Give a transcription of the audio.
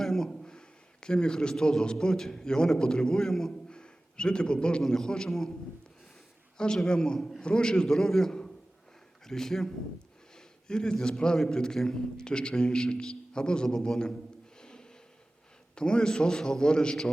Знаємо, ким є Христос Господь, Його не потребуємо, жити побожно не хочемо, а живемо гроші, здоров'я, гріхи і різні справи, плітки, чи що інше, або забобони. Тому Ісус говорить, що